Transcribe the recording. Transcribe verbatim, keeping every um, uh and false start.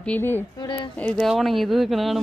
ഇത് ഉണങ്ങിയത് നിൽക്കണ.